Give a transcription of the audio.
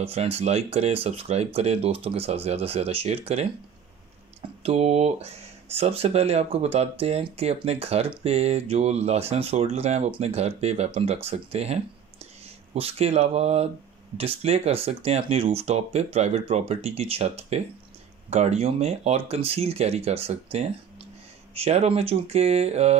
Friends, like करें, subscribe करें, दोस्तों के साथ ज़्यादा से ज़्यादा शेयर करें। तो सबसे पहले आपको बताते हैं कि अपने घर पे जो लाइसेंस होल्डर हैं वो अपने घर पे वेपन रख सकते हैं। उसके अलावा डिस्प्ले कर सकते हैं अपनी रूफटॉप पे, प्राइवेट प्रॉपर्टी की छत पे, गाड़ियों में, और कंसील कैरी कर सकते हैं। शहरों में चूँकि